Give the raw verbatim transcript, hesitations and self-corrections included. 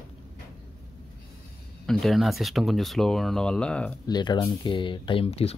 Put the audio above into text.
అంటే నా సిస్టమ్ కొంచెం స్లో ఉండడం వల్ల లేట్ అవడానికి టైం తీసుకు.